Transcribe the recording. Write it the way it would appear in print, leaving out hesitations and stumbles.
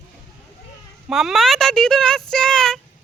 মাম্মা, তার দিদুন আসছে।